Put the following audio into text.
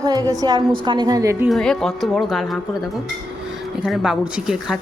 হয়ে গেছে। আর মুস্কান এখানে রেডি হয়ে কত বড় গাল হাঁ করে দেখো, এখানে বাবুর্চি কেক।